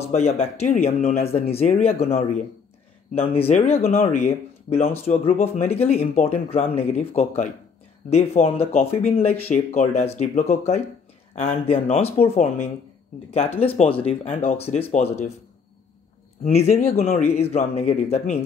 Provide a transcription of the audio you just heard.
By a bacterium known as the Neisseria gonorrhoeae. Now, Neisseria gonorrhoeae belongs to a group of medically important gram-negative cocci. They form the coffee bean-like shape called as diplococci, and they are non-spore forming, catalase positive and oxidase positive. Neisseria gonorrhoeae is gram-negative. That means